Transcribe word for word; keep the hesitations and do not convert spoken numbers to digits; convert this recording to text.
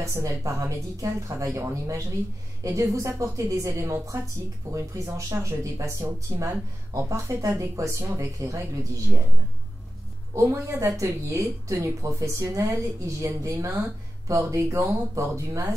Personnel paramédical travaillant en imagerie et de vous apporter des éléments pratiques pour une prise en charge des patients optimale en parfaite adéquation avec les règles d'hygiène. Au moyen d'ateliers, tenue professionnelle, hygiène des mains, port des gants, port du masque,